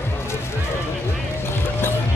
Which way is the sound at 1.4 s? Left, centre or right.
Left.